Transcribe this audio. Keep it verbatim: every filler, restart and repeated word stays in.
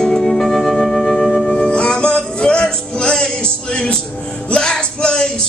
I'm a first place loser, last place.